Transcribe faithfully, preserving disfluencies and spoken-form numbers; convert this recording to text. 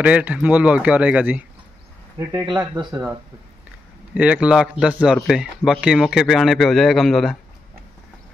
Rate मोल भाव क्या रहेगा जी? रेट एक लाख दस हज़ार। एक लाख दस हज़ार रुपये। बाकी मौके पे आने पे हो जाएगा कम ज़्यादा।